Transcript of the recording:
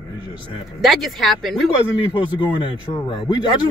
It just happened. That just happened. We wasn't even supposed to go in that trail route. I just